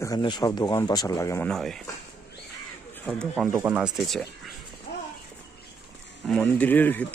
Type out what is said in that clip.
এখানে সব দোকান পাশার লাগে মনে হয়, সব দোকান টোকান আসতেছে। মন্দিরের ভিতর।